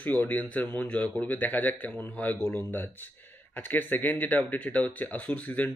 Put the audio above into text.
অডিয়েন্সের মন জয় করবে। দেখা যাক কেমন হয় গোলন্দাজ। আজকের সেকেন্ড যেটা আপডেট সেটা হচ্ছে আসুর সিজন।